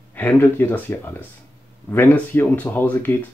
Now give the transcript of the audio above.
Handelt ihr das hier alles? Wenn es hier um zu Hause geht,